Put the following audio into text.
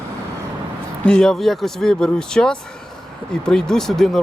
Ні, я якось виберу час і прийду сюди.